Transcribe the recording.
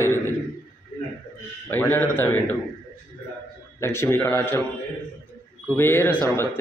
இருந்து வழிநடத்த வேண்டும். லட்சுமி கடாட்சம், குபேர சம்பத்து.